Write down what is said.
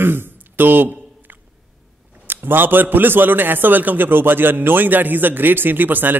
तो वहां पर पुलिस वालों ने ऐसा welcome किया प्रभुपाद जी का, knowing that he is a great saintly personality.